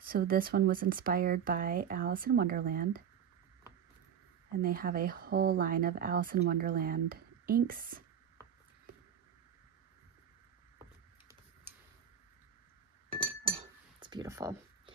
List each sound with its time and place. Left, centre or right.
0.0 s speech: right
4.6 s speech: right
13.1 s cutlery: centre